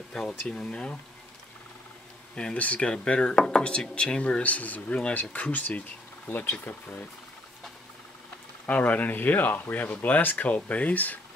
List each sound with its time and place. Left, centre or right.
0.1 s speech: centre
2.3 s speech: centre
8.6 s speech: left